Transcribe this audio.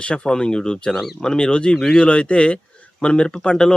Farming YouTube channel. మనం ఈరోజు ఈ వీడియోలో అయితే మన మిరప పంటలో